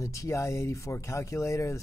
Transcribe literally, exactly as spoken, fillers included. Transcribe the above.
The T I eighty-four calculator.